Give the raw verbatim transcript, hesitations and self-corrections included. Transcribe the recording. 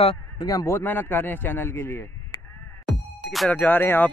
क्योंकि हम बहुत मेहनत कर रहे हैं इस चैनल के लिए। की तरफ जा रहे हैं आप।